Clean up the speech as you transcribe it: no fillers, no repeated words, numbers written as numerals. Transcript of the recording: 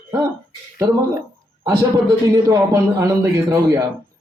हा, तर मग अशा पद्धतीने तो आपण आनंद घेत राहूया.